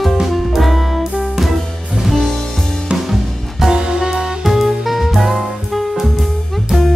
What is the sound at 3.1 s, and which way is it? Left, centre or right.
Music, centre.